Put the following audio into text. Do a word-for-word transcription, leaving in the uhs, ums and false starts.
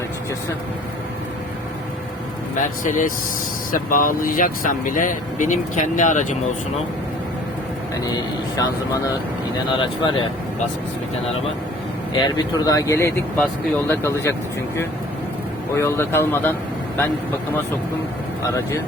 Açıkçası. Mercedes'e bağlayacaksam bile benim kendi aracım olsun o. Hani şanzımanı inen araç var ya, baskısı biten araba. Eğer bir tur daha geleydik baskı yolda kalacaktı çünkü. O yolda kalmadan ben bakıma soktum aracı.